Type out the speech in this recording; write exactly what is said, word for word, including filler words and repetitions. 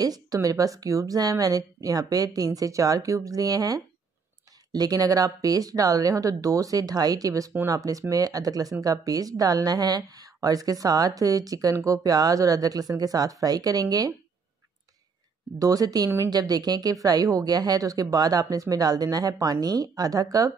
तो मेरे पास क्यूब्स हैं, मैंने यहाँ पे तीन से चार क्यूब्स लिए हैं, लेकिन अगर आप पेस्ट डाल रहे हो तो दो से ढाई टेबलस्पून आपने इसमें अदरक लहसुन का पेस्ट डालना है। और इसके साथ चिकन को प्याज और अदरक लहसुन के साथ फ्राई करेंगे। दो से तीन मिनट जब देखें कि फ्राई हो गया है तो उसके बाद आपने इसमें डाल देना है पानी आधा कप।